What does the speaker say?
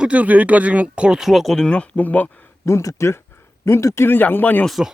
끝에서 여기까지 지금 걸어 들어왔거든요. 논둑길. 논둑길은 양반이었어.